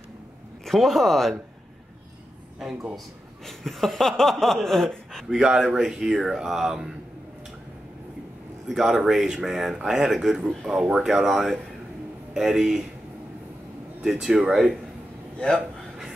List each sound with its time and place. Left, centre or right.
0.7 s a sound: centre
3.4 s a sound: centre
4.6 s speech: centre
5.3 s speech: centre
8.6 s speech: centre
11.1 s a sound: centre
12.4 s speech: centre
14.2 s speech: centre
15.3 s a man's voice: centre